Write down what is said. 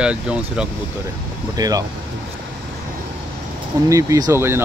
جون سرا کبوتر اے، بٹیرا۔ 19 پیس ہو گئے جناب۔